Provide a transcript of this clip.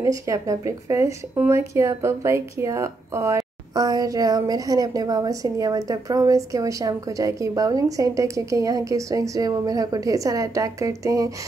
Finish किया अपना breakfast, Uma किया, पपाई किया और मिरहा ने अपने बाबा से लिया हुआ था प्रॉमिस कि वो शाम को जाएगी बाउलिंग सेंटर, क्योंकि यहाँ के स्विंग्स जो है वो मिरहा को ढेर सारा अट्रैक्ट करते हैं।